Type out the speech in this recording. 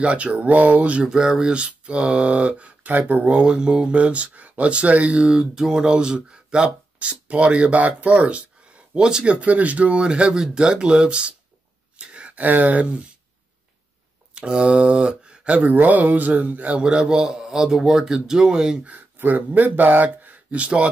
Got your rows, your various type of rowing movements. Let's say you're doing those, that part of your back first. Once you get finished doing heavy deadlifts and heavy rows and whatever other work you're doing for the mid-back, you start